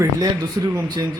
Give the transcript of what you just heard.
भेटले दुसरी room change.